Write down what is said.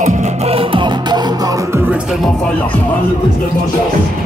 Lyrics them a fire, and lyrics them a just.